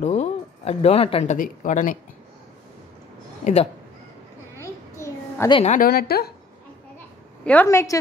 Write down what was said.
అది డోనట్ అంటది వడని. ఇదో అదేనా డోనట్? ఎవరు మేక్?